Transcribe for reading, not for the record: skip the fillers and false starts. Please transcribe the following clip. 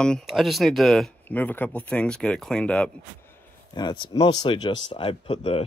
I just need to move a couple things, get it cleaned up. And it's mostly just I put the